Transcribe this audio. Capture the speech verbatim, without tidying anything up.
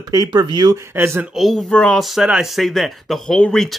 Pay-per-view as an overall set, I say that the whole return.